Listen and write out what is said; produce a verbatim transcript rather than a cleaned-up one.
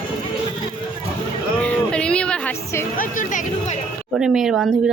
রিমি আবার হাসছে। পরে মেয়ের বান্ধবীরা।